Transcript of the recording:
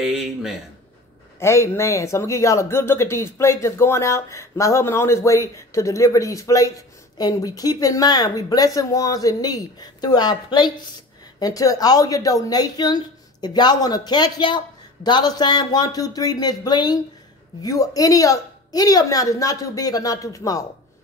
Amen. Amen. So I'm going to give y'all a good look at these plates that's going out. My husband on his way to deliver these plates. And we keep in mind, we blessing ones in need through our plates and to all your donations. If y'all want to cash out, $123 Miss Bling. You any amount is not too big or not too small.